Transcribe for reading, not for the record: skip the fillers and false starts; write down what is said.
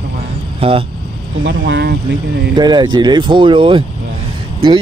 Hả? Không bắt hoa mấy cái này. Cây này chỉ lấy phôi thôi. Tưới.